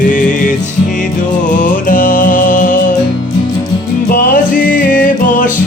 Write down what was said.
দিয়েছি দোলায় বাজিয়ে বাঁশি।